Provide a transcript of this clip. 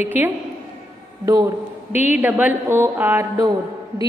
देखिए door, DOOR door,